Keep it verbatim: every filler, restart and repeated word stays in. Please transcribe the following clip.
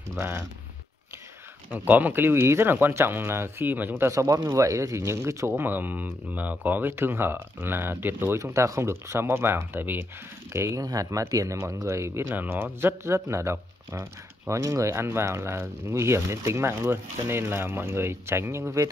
Và có một cái lưu ý rất là quan trọng là khi mà chúng ta xoa bóp như vậy thì những cái chỗ mà mà có vết thương hở là tuyệt đối chúng ta không được xoa bóp vào, tại vì cái hạt mã tiền này mọi người biết là nó rất rất là độc. Đó. Có những người ăn vào là nguy hiểm đến tính mạng luôn, cho nên là mọi người tránh những cái vết.